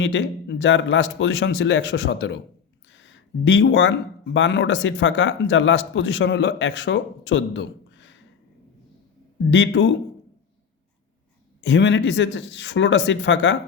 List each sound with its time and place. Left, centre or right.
0.0 s speech: left
2.9 s a sound: left
4.4 s speech: left
9.5 s speech: left
11.6 s speech: left